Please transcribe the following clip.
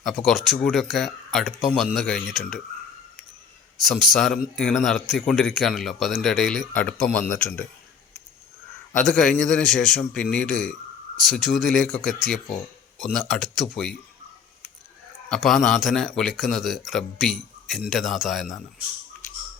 അപ്പോൾ കുറച്ചുകൂടിയൊക്കെ അടുപ്പം വന്നു കഴിഞ്ഞിട്ടുണ്ട്. സംസാരം ഇങ്ങനെ നടത്തിക്കൊണ്ടിരിക്കുകയാണല്ലോ, അപ്പോൾ അതിന്റെ ഇടയിൽ അടുപ്പം വന്നിട്ടുണ്ട്. അത് കഴിഞ്ഞതിന് ശേഷം പിന്നീട് സുജൂദിലേക്കൊക്കെ എത്തിയപ്പോൾ ഒന്ന് അടുത്തുപോയി. അപ്പോൾ ആ നാഥനെ വിളിക്കുന്നത് റബ്ബി, എന്റെ നാഥ എന്നാണ്.